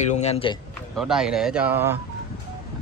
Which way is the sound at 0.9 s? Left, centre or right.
Centre.